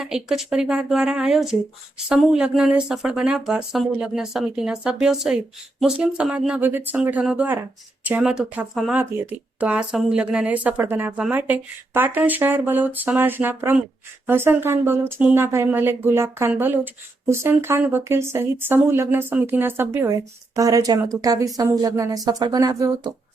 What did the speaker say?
એક જ પરિવાર દ્વારા આયોજિત સમૂહ લગ્નને સફળ બનાવવા સમૂહ લગ્ન સમિતિના સભ્યો સહિત મુસ્લિમ સમાજના વિવિધ સંગઠનો દ્વારા જહેમત ઉઠાવવામાં આવી હતી. તો આ સમૂહ લગ્નને સફળ બનાવવા માટે પાટણ શહેર બલોચ સમાજના પ્રમુખ હસન ખાન બલોચ, મુન્નાભાઈ મલિક, ગુલાબ ખાન બલોચ, હુસેન ખાન વકીલ સહિત સમૂહ લગ્ન સમિતિના સભ્યોએ ભારે જહેમત ઉઠાવી સમૂહ લગ્નને સફળ બનાવ્યો હતો.